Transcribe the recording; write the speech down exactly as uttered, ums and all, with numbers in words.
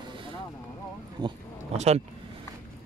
Oh, asan?